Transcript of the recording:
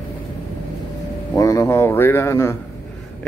Want to know how radon